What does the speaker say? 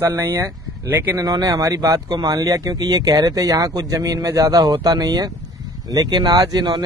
नहीं है, लेकिन इन्होंने हमारी बात को मान लिया, क्योंकि ये कह रहे थे यहाँ कुछ जमीन में ज्यादा होता नहीं है, लेकिन आज इन्होंने।